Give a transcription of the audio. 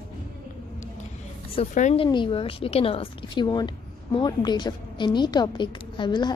So friends and viewers, you can ask if you want more updates of any topic. I will.